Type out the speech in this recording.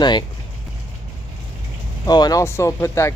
Night. Oh, and also put that